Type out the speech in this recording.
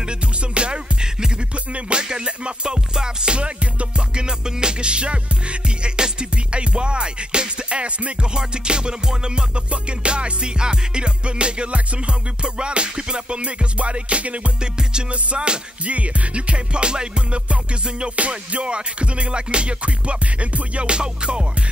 To do some dirt. Niggas be putting in work. I let my 4-5 slug get the fucking up a nigga's shirt. Eastbay. Gangsta ass nigga, hard to kill, but I'm born to motherfucking die. See, I eat up a nigga like some hungry piranha, creeping up on niggas while they kicking it with they bitch in the sauna. Yeah, you can't parlay when the funk is in your front yard, cause a nigga like me, you creep up and pull your hoe car.